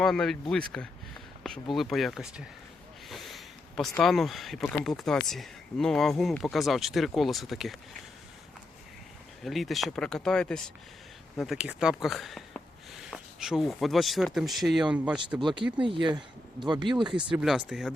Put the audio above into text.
Навіть близько, щоб були по якості. По стану і по комплектації. Ну, а гуму показав, 4 колеса таких. Літо ще прокатаєтесь на таких тапках. Що ух, по 24-м ще є, он, бачите, блакитний, є два білих і сріблястий.